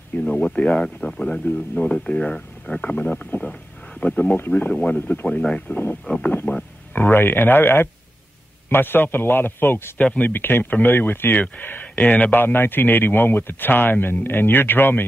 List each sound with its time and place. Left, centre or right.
0.3 s speech: left
6.3 s speech: left
7.0 s a man's voice: left
9.9 s speech: left
10.3 s a man's voice: left